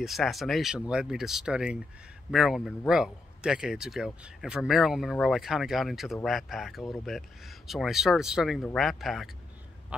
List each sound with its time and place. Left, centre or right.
0.0 s speech: centre